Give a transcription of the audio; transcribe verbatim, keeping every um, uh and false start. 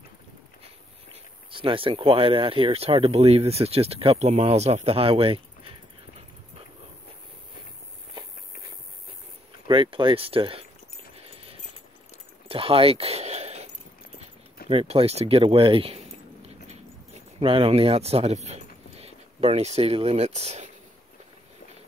It's nice and quiet out here. It's hard to believe this is just a couple of miles off the highway. Great place to, to hike. Great place to get away. Right on the outside of Boerne city limits.